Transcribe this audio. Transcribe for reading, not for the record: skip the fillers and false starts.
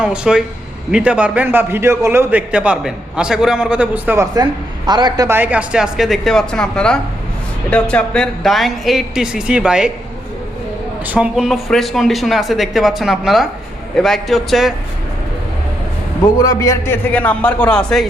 অবশ্যই নিতে পারবেন বা ভিডিও কলেও দেখতে পারবেন। আশা করি আমার কথা বুঝতে পারছেন। আরও একটা বাইক আসছে আজকে, দেখতে পাচ্ছেন আপনারা। এটা হচ্ছে আপনার ডায়াং 80 সিসি বাইক, সম্পূর্ণ ফ্রেশ কন্ডিশনে আছে, দেখতে পাচ্ছেন আপনারা। এই বাইকটি হচ্ছে বগুড়া বিআরটিএ থেকে নাম্বার করা আছে।